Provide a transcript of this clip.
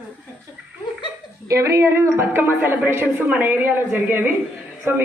Every year Bathukamma celebrations మన ఏరియాలో జరిగేవి. సో.